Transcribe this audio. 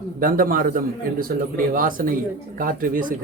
கந்தமாருதம் என்று சொல்லக்கூடிய வாசனை காற்று வீசுகிறது.